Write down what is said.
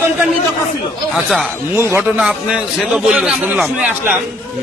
আচ্ছা, মূল ঘটনা আপনি সে তো বললো, শুনলাম। শুনে আসলাম।